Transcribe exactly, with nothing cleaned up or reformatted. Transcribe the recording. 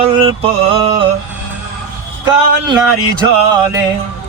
অল্প কান্নারি জলে।